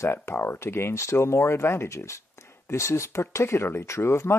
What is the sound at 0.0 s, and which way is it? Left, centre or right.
Speech, left.